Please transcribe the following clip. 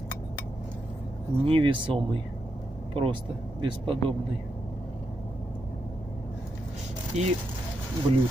Невесомый. Просто бесподобный. И блюдце.